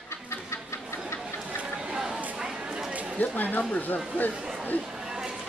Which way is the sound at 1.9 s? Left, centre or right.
Centre.